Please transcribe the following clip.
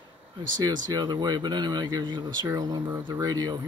I see it's the other way, but anyway, it gives you the serial number of the radio here.